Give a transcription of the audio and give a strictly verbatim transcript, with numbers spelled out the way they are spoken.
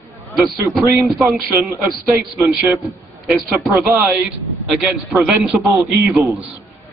The supreme function of statesmanship is to provide against preventable evils.